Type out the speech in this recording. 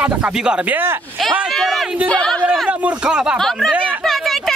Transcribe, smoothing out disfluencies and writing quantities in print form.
जका बिगड़बे। हां तोरा इंदिरा बाबू एहना मूर्ख बा। हमरो बेटा जैते।